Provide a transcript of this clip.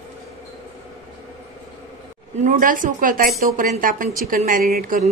Noodles उकळतायत तोपर्यंत आपण chicken marinate करून.